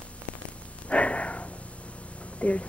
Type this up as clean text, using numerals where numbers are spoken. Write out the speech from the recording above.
There's